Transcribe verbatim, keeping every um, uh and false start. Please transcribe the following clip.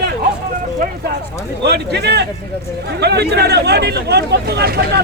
వాడి తిని పంపించినాడు. వాడి వాడు.